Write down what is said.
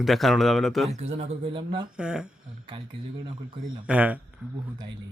দেখানো যাবে না তোর। কালকে যে নকল করলাম না, কালকে যেগুলো নকল করিলাম, হ্যাঁ, বহুত আইলে।